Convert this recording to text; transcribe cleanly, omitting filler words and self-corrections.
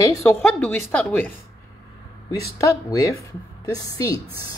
Okay, so what do we start with? We start with the seeds.